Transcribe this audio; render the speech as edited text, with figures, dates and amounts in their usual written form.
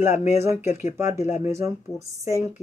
La maison, quelque part de la maison pour 5.